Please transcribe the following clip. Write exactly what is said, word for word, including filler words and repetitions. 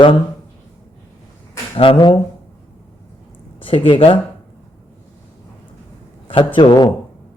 암호 체계가 같죠.